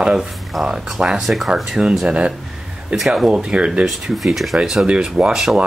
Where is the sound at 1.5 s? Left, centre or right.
Centre.